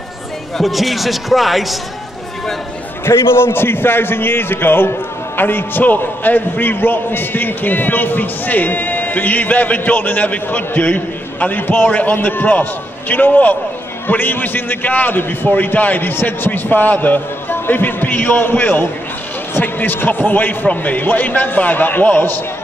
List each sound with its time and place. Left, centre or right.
0.6 s speech: centre
3.2 s a man's voice: left
11.9 s a man's voice: left
14.0 s a man's voice: left